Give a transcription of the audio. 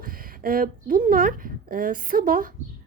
Bunlar sabah.